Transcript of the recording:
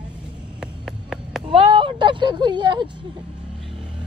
वाह, टक टक हुई आज।